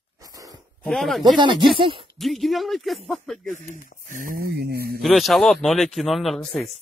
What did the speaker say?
Анан Ана кирсең. Кире албайт экенсиң, батпайт экенсиң. Бирөө чалып атат, 02 00 48.